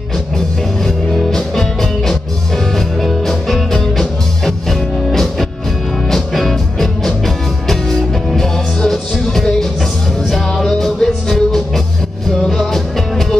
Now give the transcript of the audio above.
Once the toothpaste is out of its tube, good luck.